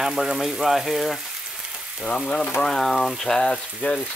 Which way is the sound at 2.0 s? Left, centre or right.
Centre.